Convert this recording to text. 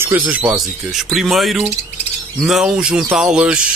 Coisas básicas. Primeiro, não juntá-las.